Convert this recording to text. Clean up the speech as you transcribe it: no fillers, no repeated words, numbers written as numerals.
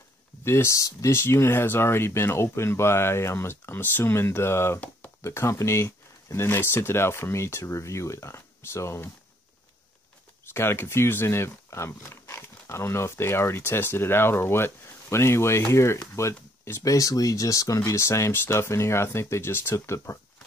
This unit has already been opened by, I'm assuming the company, and then they sent it out for me to review it. So it's kind of confusing if I don't know if they already tested it out or what. But anyway, here, but it's basically just going to be the same stuff in here. I think they just took the